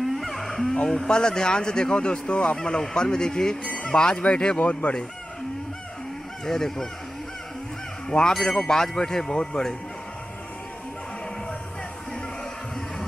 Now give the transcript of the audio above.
और ऊपर ला ध्यान से देखो दोस्तों, आप मतलब ऊपर में देखिए बाज बैठे बहुत बड़े, ये देखो वहाँ पे देखो बाज बैठे बहुत बड़े।